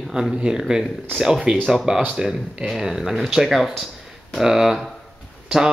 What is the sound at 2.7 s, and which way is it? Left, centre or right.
Speech, centre.